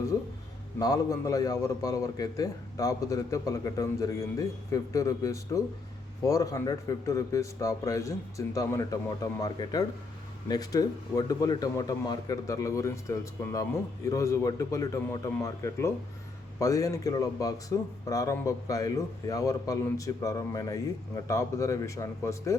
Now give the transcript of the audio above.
రోజు 450 రూపాయల వరకు అయితే టాప్ ధర అయితే పలకటం జరిగింది. 50 rupees to 450 rupees top price in Chintamani tomato marketed. Next Vaddipalli tomato market ధరల గురించి తెలుసుకుందాము. ఈరోజు వడ్డిపల్లి టమోటా మార్కెట్లో 15 కిలోల బాక్సు ప్రారంభ కాయలు 50 రూపాయల నుంచి ప్రారంభమైనాయి. ఇంకా టాప్ ధర విషయానికి వస్తే.